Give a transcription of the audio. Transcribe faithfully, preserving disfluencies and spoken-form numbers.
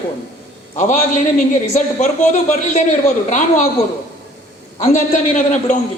ಅವಾಗ್ಲೇ ನಿಂಗೆ ರಿಸಲ್ಟ್ ಬರ್ಬೋದು, ಬರ್ಲಿಲ್ದೇನೂ ಇರ್ಬೋದು, ಡ್ರಾನು ಆಗ್ಬೋದು. ಹಂಗಂತ ನೀನು ಅದನ್ನು ಬಿಡೋಂಗಿಲ್ಲ.